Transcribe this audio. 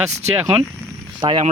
আসছে এখন, তাই আমরা।